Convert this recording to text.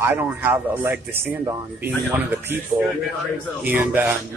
I don't have a leg to stand on being one of the people, and